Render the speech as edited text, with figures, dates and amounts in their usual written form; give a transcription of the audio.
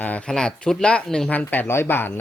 ขนาดชุดละ 1,800 บาท